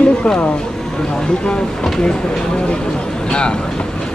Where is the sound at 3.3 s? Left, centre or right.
Left.